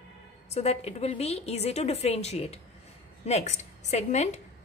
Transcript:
so that it will be easy to differentiate. Next, segment.